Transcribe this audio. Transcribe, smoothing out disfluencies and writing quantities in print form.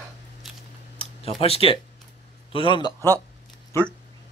자, 80개 도전합니다. 하나, 둘.